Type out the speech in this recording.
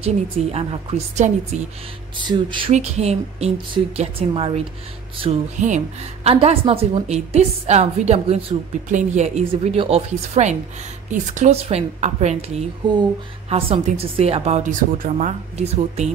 Virginity and her Christianity to trick him into getting married to him. And that's not even it. This video I'm going to be playing here is a video of his friend, his close friend apparently, who has something to say about this whole drama, this whole thing.